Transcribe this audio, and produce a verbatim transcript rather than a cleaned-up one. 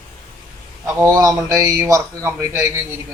അപ്പോൾ നമ്മളുടെ ഈ വർക്ക് കംപ്ലീറ്റ് ആയി കഴിഞ്ഞിരിക്കുന്നു.